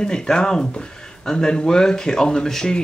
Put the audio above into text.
it down and then work it on the machine.